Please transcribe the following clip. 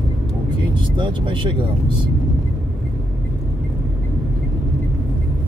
Um pouquinho distante, mas chegamos.